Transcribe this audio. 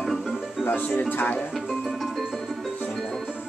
Là xe tire.